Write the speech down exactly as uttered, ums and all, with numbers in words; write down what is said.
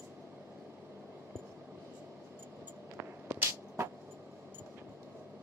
(no speech)